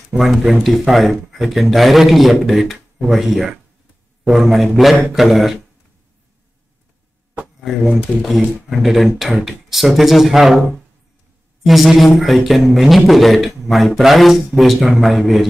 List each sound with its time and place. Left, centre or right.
0.2 s a man's voice: centre
7.6 s a man's voice: centre